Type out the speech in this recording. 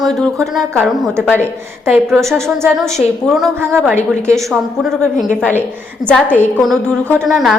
দুর্ঘটনার কারণ হতে পারে। তাই প্রশাসন যেন সেই পুরনো ভাঙা বাড়িগুলিকে সম্পূর্ণরূপে ভেঙে ফেলে, যাতে কোনো দুর্ঘটনা না।